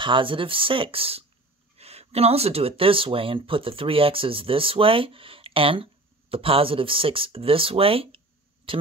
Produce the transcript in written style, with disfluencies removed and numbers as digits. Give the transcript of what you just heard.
Positive 6. We can also do it this way and put the 3x's this way and the positive 6 this way to